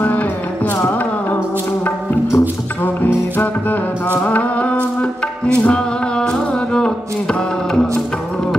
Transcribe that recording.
मैं ध्याऊं, सुमिरत नाम तिहारो तिहारो।